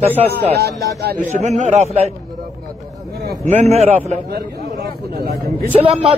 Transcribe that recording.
ተሳስተሃል። እሺ፣ ምን ምዕራፍ ላይ? ምን ምዕራፍ ላይ? ስለማ